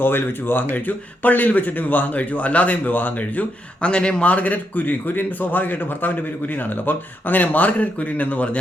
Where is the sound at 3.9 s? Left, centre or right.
Left.